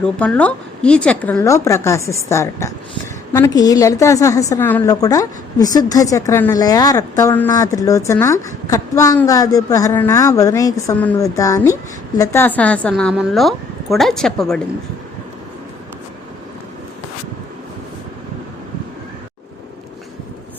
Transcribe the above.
రూపంలో ఈ చక్రంలో ప్రకాశిస్తారట. మనకి లలితా సహస్రనామంలో కూడా విశుద్ధ చక్ర నిలయ రక్తవర్ణ త్రిలోచన కట్వాంగాది ప్రహరణ వదనైక సమన్విత అని లలితా సహస్రనామంలో కూడా చెప్పబడింది.